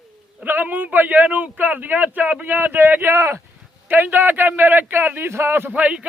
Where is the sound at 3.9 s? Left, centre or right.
Right.